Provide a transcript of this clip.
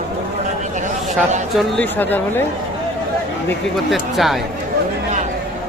47,000 হলে বিক্রি করতে চায়।